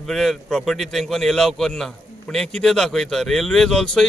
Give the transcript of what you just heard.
Property तेंकोन allow करना. पूण हें कितें दाखयता? Railways also.